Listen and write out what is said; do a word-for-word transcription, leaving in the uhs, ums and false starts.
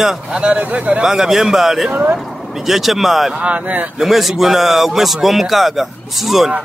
Banga byembale bijeche mali ne mwezi guna mwezi gw'omukaaga season.